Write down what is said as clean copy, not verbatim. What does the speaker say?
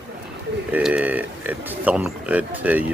At